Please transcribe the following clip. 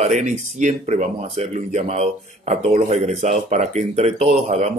Arena y siempre vamos a hacerle un llamado a todos los egresados para que entre todos hagamos